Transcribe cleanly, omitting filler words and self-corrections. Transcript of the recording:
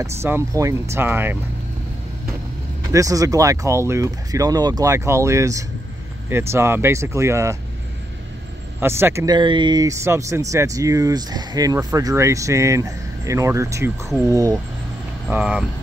At some point in time. This is a glycol loop. If you don't know what glycol is, it's basically a secondary substance that's used in refrigeration in order to cool.